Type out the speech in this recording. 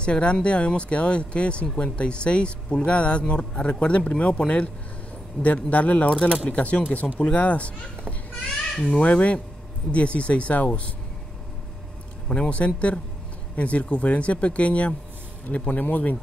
Grande habíamos quedado de que 56 pulgadas. No, recuerden primero darle la orden de la aplicación, que son pulgadas. 9 16avos. Ponemos enter. En circunferencia pequeña le ponemos 20.